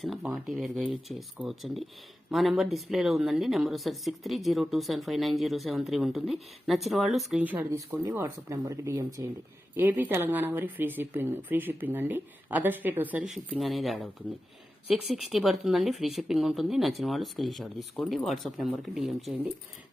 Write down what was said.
Party వేర్గా use చేసుకోవచ్చండి. మా number డిస్ప్లేలో ఉందండి. నెంబర్ ఒకసారి 6302759073 ఉంటుంది. నచ్చిన వాళ్ళు స్క్రీన్ షాట్ తీసుకోండి, వాట్సాప్ నెంబర్కి డిఎం చేయండి. ఏపీ, తెలంగాణ వరకు ఫ్రీ షిప్పింగ్ అండి. అదర్ స్టేట్ ఒకసారి షిప్పింగ్ అనేది యాడ్ అవుతుంది. 660 పడుతుందండి, ఫ్రీ షిప్పింగ్ ఉంటుంది. నచ్చిన వాళ్ళు స్క్రీన్ షాట్ తీసుకోండి, వాట్సాప్ నెంబర్కి డిఎం చేయండి.